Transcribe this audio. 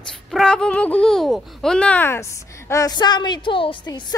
В правом углу у нас самый толстый,